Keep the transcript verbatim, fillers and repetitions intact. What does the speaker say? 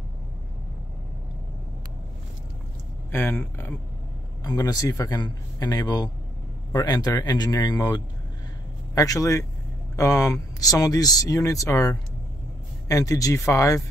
And um, I'm gonna see if I can enable or enter engineering mode. Actually, um, some of these units are N T G five.